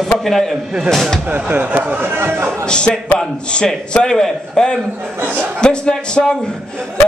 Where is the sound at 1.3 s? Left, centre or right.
Right.